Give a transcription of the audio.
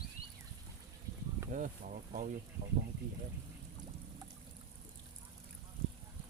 เออ เขาอยู่ เขาก็เมื่อกี้เลย